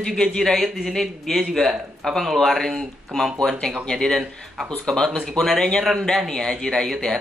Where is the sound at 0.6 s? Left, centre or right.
Centre.